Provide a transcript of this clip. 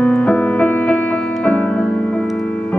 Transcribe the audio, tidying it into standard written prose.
(no speech)